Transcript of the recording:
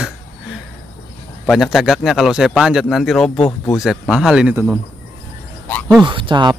Banyak cagaknya, kalau saya panjat nanti roboh, buset, mahal ini teman-teman. Capek.